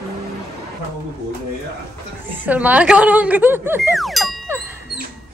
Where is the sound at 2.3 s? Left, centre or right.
Centre.